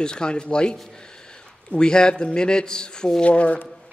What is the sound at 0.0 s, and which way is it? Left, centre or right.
A man's voice, centre.